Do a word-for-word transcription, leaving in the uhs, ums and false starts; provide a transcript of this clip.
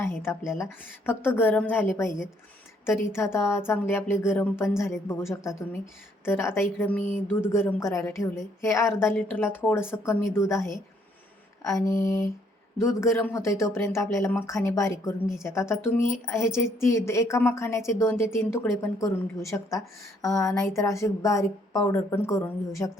आहेत आपल्याला, फक्त गरम झाले पाहिजेत. तर इथं आता चांगले आपले गरम पण झालेत, बघू शकता तुम्ही. तर आता इकडं मी दूध गरम करायला ठेवले. हे अर्धा लिटरला थोडंसं कमी दूध आहे आणि दूध गरम होतं आहे तोपर्यंत आपल्याला मखाने बारीक करून घ्यायच्यात. आता तुम्ही ह्याचे ती एका मखाण्याचे दोन ते तीन तुकडे पण करून घेऊ शकता, नाहीतर असे बारीक पावडर पण करून घेऊ शकता.